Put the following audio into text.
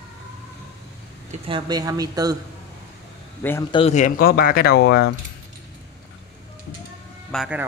Tiếp theo B24. B24 thì em có ba cái đầu.